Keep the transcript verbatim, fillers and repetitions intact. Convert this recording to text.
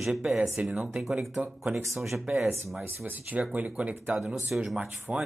G P S. Ele não tem conexão G P S, mas se você tiver com ele conectado no seu smartphone,